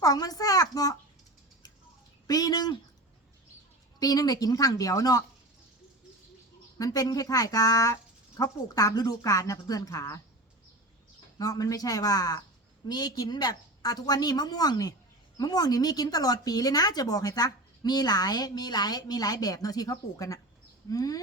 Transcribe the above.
ของมันแซ่บเนาะ ปีหนึ่ง ปีหนึ่งได้กินครั้งเดียวเนาะ มันเป็นคล้ายๆกับเขาปลูกตามฤดูกาลนะเพื่อนๆขา เนาะมันไม่ใช่ว่า มีกินแบบทุกวันนี้มะม่วงนี่มะม่วงนี่มีกินตลอดปีเลยนะจะบอกให้จ้ะมีหลายแบบเนาะที่เขาปลูกกันนะ